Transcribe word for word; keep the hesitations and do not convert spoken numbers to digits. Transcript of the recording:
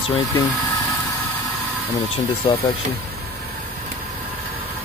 Or anything. I'm gonna turn this off actually.